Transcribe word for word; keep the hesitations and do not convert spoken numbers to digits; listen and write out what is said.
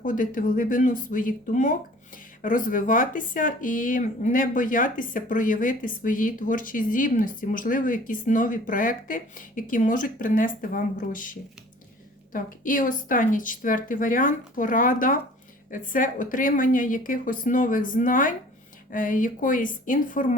Ходити в глибину своїх думок, розвиватися і не боятися проявити свої творчі здібності, можливо, якісь нові проекти, які можуть принести вам гроші. Так, і останній, четвертий варіант, порада — це отримання якихось нових знань, е, якоїсь інформації.